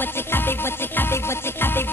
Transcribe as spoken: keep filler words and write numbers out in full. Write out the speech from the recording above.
What's it copy? What's it copy? What's it copy?